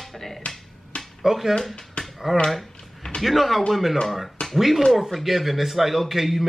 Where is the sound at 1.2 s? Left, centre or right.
Centre.